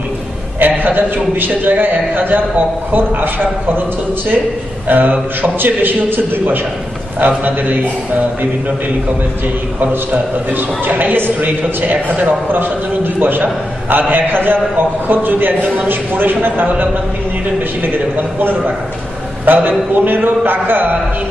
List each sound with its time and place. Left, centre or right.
0.6 s a man's voice: right
4.8 s a man's voice: right
9.8 s a man's voice: right